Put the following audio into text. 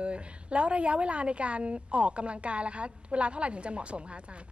แล้วระยะเวลาในการออกกำลังกายล่ะคะ เวลาเท่าไหร่ถึงจะเหมาะสมคะอาจารย์?